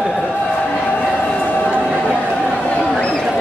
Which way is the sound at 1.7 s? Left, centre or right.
Right.